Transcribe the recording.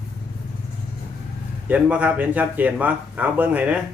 เห็นบ่ครับ เห็นชัดเจนบ่เอาเบิ้งให้นะ